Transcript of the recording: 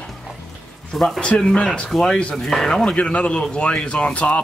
For about 10 minutes glazing here, and I want to get another little glaze on top.